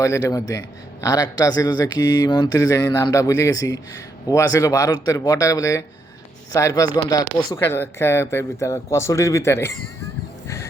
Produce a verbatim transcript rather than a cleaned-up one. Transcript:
টয়লেটের মধ্যে। আর একটা ছিল যে কি মন্ত্রী জানি, নামটা ভুলে গেছি, ও আছিল ভারতের বর্ডার বলে চার পাঁচ ঘন্টা কচু খেতের ভিতরে, কচুরির ভিতরে।